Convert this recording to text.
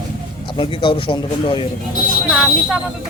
আপনার কি কারোর সন্দেহ টন্দেহ হয় এরকম কিছু? না, আমি তো আপাতত।